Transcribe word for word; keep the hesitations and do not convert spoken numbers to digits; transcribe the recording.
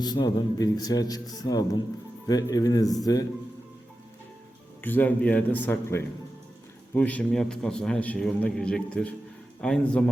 Alın, bilgisayar çıktısını alın ve evinizde güzel bir yerde saklayın. Bu işlemi yaptıktan sonra her şey yoluna girecektir. Aynı zamanda